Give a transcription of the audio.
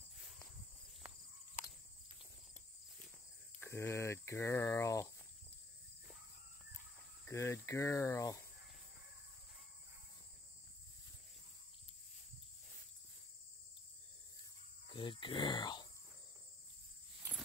Good girl. Good girl. Good girl.